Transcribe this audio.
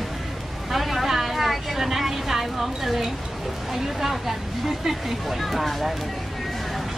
เขา retire ตัวนั้น retire พร้อมกันเลย อายุเท่ากัน ฝนมาแล้ว